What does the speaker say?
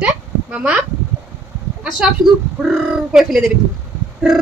মামা, আর সব শুধু করে ফেলে দেবে তুই।